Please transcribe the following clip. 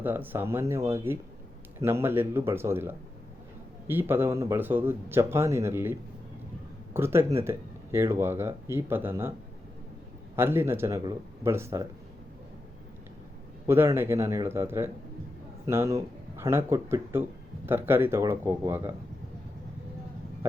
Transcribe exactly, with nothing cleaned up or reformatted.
ಸಾಮಾನ್ಯವಾಗಿ ನಮ್ಮಲ್ಲೆಲ್ಲೂ ಬಳಸೋದಿಲ್ಲ. ಈ ಪದವನ್ನು ಬಳಸೋದು ಜಪಾನಿನಲ್ಲಿ ಕೃತಜ್ಞತೆ ಹೇಳುವಾಗ ಈ ಪದನ ಅಲ್ಲಿನ ಜನಗಳು ಬಳಸ್ತಾರೆ. ಉದಾಹರಣೆಗೆ ನಾನು ಹೇಳೋದಾದರೆ, ನಾನು ಹಣ ಕೊಟ್ಬಿಟ್ಟು ತರಕಾರಿ ತಗೊಳಕ್ಕೆ ಹೋಗುವಾಗ.